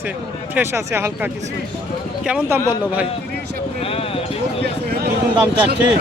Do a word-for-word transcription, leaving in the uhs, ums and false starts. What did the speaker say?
Fresh আছে হালকা কিছু। কেমন দাম বললো ভাই? দাম চাচ্ছি।